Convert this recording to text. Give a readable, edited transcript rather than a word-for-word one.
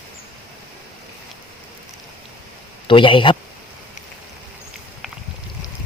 ตัวใหญ่ครับ